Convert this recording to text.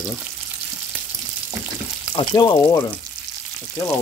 Aquela hora.